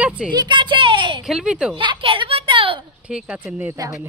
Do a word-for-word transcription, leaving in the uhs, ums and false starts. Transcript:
আছে ঠিক আছে, খেলবি তো? হ্যাঁ খেলবো তো। ঠিক আছে নে তাহলে।